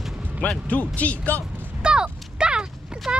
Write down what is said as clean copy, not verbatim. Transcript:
One, two, three, go. Go, go, go.